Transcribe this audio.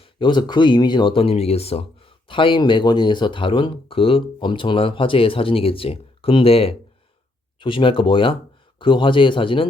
여기서 그 이미지는 어떤 이미지겠어? 타임 매거진에서 다룬 그 엄청난 화제의 사진이겠지. 근데 조심할 거 뭐야? 그 화제의 사진은